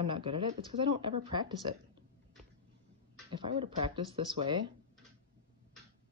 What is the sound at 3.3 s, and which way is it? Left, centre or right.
A woman's voice, centre.